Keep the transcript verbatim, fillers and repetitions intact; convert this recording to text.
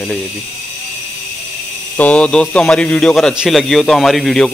ये भी। तो दोस्तों हमारी वीडियो अगर अच्छी लगी हो तो हमारी वीडियो।